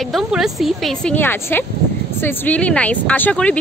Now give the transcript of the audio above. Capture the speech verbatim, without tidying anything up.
একদম পুরো সি ফেসিংই আছে। So it's really nice. আশা করি।